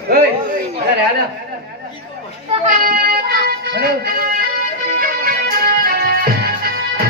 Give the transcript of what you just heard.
ઓય, અરે હાલો. હેલો.